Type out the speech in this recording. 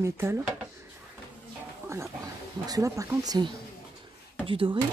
Métal. Voilà. Donc celui-là, par contre, c'est du doré.